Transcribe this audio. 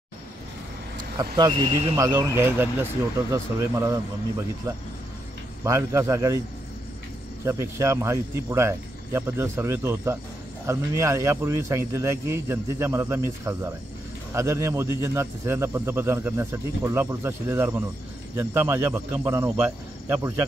आत्ताच ABP माझावरून जाहीर झालेला सी वोटरचा सर्वे मी बघितला. महाविकास आघाडीच्यापेक्षा महायुती पुढं आहे या पद्धतीचा सर्वे तो होता. आणि मी यापूर्वी सांगितलेलं आहे की जनतेच्या मनातला मीच खासदार आहे. आदरणीय मोदीजींना तिसऱ्यांदा पंतप्रधान करण्यासाठी कोल्हापूरचा शिलेदार म्हणून जनता माझ्या भक्कमपणानं उभा आहे. या पुढच्या.